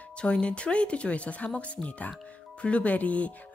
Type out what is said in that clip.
저희는 트레이더조에서 사 먹습니다. 블루베리.